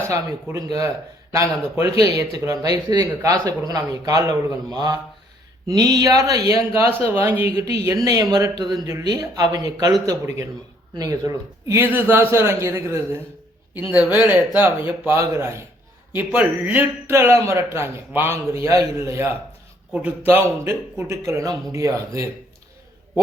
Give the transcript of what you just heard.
சாமி கொடுங்க, நாங்கள் அந்த கொள்கையை ஏற்றுக்கிறோம், தயவுசெய்து எங்கள் காசை கொடுங்க, நாங்கள் காலில் விழுகணுமா? நீ யாரை என் காசை வாங்கிக்கிட்டு என்னைய மிரட்டுறதுன்னு சொல்லி அவங்க கழுத்தை பிடிக்கணுமா? நீங்கள் சொல்லுங்கள். இதுதான் சார் அங்கே இருக்கிறது. இந்த வேலையைத்தான் அவங்க பார்க்குறாங்க. இப்போ லிட்ரலாக மிரட்டுறாங்க, வாங்குறியா இல்லையா, கொடுத்தா உண்டு, கொடுக்கலைன்னா முடியாது.